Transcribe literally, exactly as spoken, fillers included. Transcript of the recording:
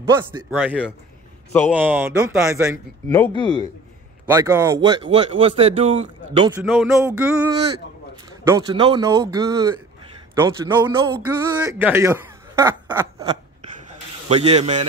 Busted right here. So um, them things ain't no good. Like uh, what what what's that dude? Don't you know no good? Don't you know no good? Don't you know no good? Got yo. But yeah, man.